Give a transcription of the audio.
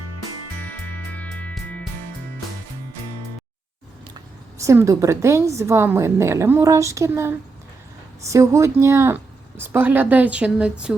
Всім добрий день, з вами Неля Мурашкіна. Сьогодні, споглядаючи на цю